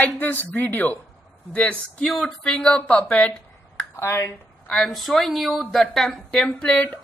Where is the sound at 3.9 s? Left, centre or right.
Left.